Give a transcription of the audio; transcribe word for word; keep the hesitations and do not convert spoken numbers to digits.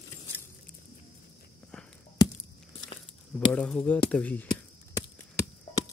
बड़ा होगा तभी।